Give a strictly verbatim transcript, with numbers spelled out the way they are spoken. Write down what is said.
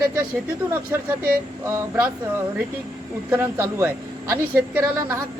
त्याच्या शेतीतून अक्षरशः ते अ, ब्रास अ, रेती उत्खनन चालू आहे आणि शेतकऱ्याला नाहक.